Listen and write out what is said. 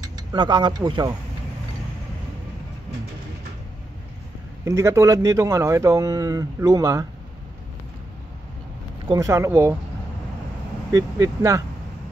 Nakaangat po siya. Oh. Hindi katulad nitong ano, itong luma, kung saan po pit-pit na.